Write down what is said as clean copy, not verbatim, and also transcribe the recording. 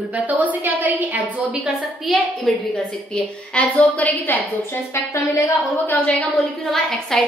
पर, तो वो उसे क्या करेगी, एब्जॉर्ब भी कर सकती है, इमिट भी कर सकती है। एब्जॉर्ब करेगी तो एब्जॉर्प्शन स्पेक्ट्रा मिलेगा और वो क्या हो जाएगा, मॉलिक्यूल हमारा एक्साइट।